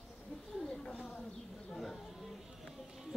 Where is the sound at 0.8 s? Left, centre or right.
Centre.